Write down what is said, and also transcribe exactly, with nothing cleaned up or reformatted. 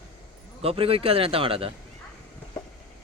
ಕೊಬ್ಬರಿ ಕುಯ್ಕಾದ್ರೆ ಎಂತ ಮಾಡೋದು?